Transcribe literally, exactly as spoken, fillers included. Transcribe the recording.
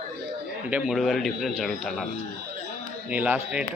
అంటే మూడు వేలు డిఫరెన్స్ అడుగుతున్నారు. నీ లాస్ట్ రేటు?